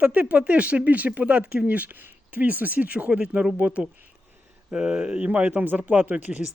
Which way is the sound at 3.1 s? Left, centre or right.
Centre.